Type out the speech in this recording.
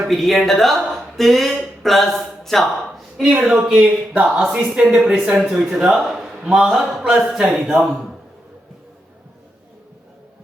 പിരിയേണ്ടത് ത് പ്ലസ് ച. ഇനി ഇവിടെ നോക്കിയേ, the assistant prison ചോദിച്ചത് മഹത് പ്ലസ് ചരിതം.